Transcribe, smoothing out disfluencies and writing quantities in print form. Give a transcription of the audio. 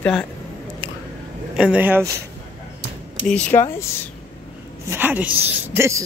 That. And they have these guys. This